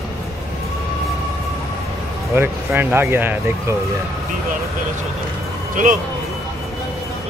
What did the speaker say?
और एक फ्रेंड आ गया है, देखो ये। चलो।